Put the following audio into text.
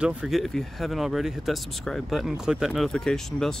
Don't forget, if you haven't already, hit that subscribe button, click that notification bell.